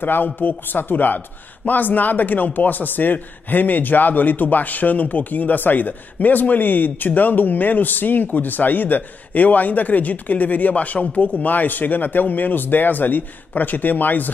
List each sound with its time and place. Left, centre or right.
0.0 s a man's voice: left